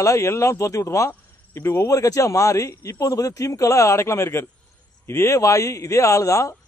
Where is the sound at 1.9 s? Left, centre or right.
Left.